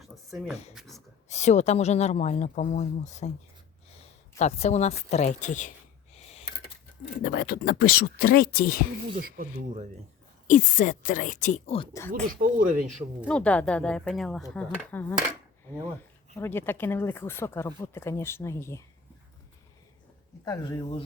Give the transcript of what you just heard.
С цементом песка. Все, там уже нормально, по-моєму, Сань. Так, це у нас третій. Давай я тут напишу третій. Ну, будешь под уровень. І це третій. От так. Будешь по уровень, чтобы Ну да, я поняла. Вот так. Ага. Поняла? Вроде так і невеликий кусок, а роботи, звісно, є. И также и ложу.